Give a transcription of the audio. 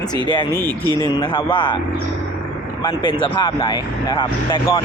สีแดงนี้อีกทีหนึ่งนะครับว่า มันเป็นสภาพไหนนะครับ แต่ก่อน